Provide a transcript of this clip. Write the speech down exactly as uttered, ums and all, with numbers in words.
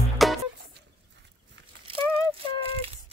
Birds.